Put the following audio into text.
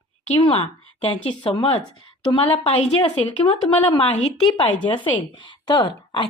किंवा त्यांची समज तुम्हाला पाहिजे असेल किंवा तुम्हाला माहिती पाहिजे असेल तर.